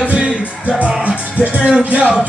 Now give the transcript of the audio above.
T, the I, the M. Yo.